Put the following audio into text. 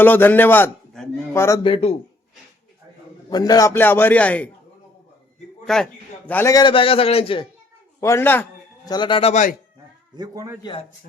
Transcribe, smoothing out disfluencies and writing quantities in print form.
चलो, धन्यवाद, परत भेटू. मंडळ आपले आभारी आहे. काय झाले काय रे बॅगा सगळ्यांचे? हो अण्णा, चला, टाटा, बाय. हे कोणाची आहे?